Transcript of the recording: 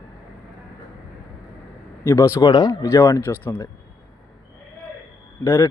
ఈ బస్సు కూడా విజయవాడ నుంచి వస్తుంది. డైరెక్ట్.